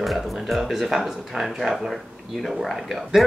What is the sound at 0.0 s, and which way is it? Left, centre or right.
Speech, centre.